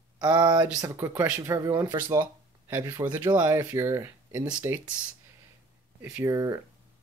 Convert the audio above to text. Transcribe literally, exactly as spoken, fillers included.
Uh, I just have a quick question for everyone. First of all, happy fourth of July if you're in the States. If you're